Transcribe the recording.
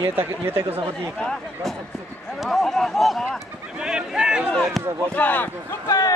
Nie tego zawodnika. To jest taki zawodnik.